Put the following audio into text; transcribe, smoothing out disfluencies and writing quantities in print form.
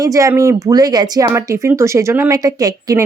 যে আমি ভুলে গেছি আমার টিফিন, তো সেই জন্য আমি একটা কেক কিনে।